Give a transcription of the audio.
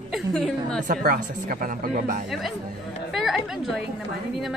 Sa process ka pa ng pagbabalance. Pero I'm enjoying naman. Hindi naman.